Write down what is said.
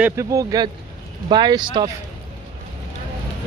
People get buy stuff.